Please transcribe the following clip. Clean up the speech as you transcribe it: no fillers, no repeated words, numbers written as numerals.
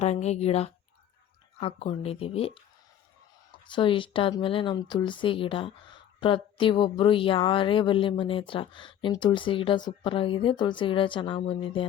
ಹಂಗೆ ಗಿಡ ಹಾಕ್ಕೊಂಡಿದ್ದೀವಿ. ಸೊ ಇಷ್ಟಾದಮೇಲೆ ನಮ್ಮ ತುಳಸಿ ಗಿಡ, ಪ್ರತಿಯೊಬ್ಬರು ಯಾರೇ ಬರಲಿ ಮನೆ ಹತ್ರ, ನಿಮ್ಮ ತುಳಸಿ ಗಿಡ ಸೂಪರಾಗಿದೆ, ತುಳಸಿ ಗಿಡ ಚೆನ್ನಾಗಿ ಬಂದಿದೆ.